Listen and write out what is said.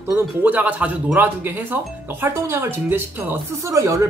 또는 보호자가 자주 놀아주게 해서 활동량을 증대시켜서 스스로 열을